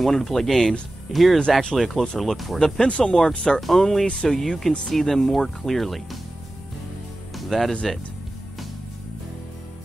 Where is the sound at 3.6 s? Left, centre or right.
Centre.